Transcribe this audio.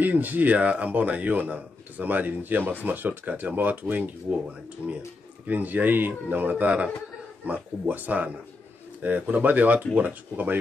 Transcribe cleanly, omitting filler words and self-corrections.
Hii njia ambayo naiona mtazamaji, ni njia ambayo nasema shortcut, ambayo watu wengi huwa wanaitumia, lakini njia hii ina madhara makubwa sana. Kuna baadhi ya watu huwa wanachukua kama.